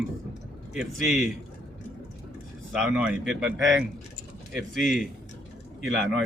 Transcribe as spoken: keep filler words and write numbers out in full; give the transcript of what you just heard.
FC สาวน้อยเพชรบ้านแพง FC กีฬาน้อย.